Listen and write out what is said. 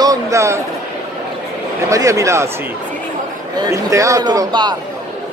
Onda e Maria Milasi, il teatro Lombardo.